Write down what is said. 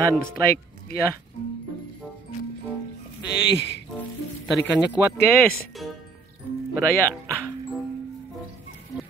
Strike ya. Tarikannya kuat guys. Beraya.